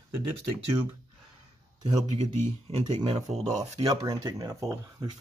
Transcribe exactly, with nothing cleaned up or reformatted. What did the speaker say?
The dipstick tube to help you get the intake manifold off, the upper intake manifold. There's